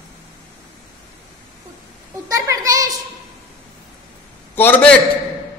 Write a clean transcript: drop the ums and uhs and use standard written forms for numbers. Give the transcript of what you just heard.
Uttar Pradesh. Corbett.